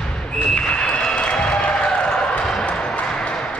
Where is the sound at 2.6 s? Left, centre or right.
Left.